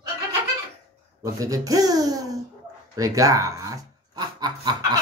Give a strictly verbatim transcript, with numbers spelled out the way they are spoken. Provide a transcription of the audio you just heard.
Wegegege. Bregas.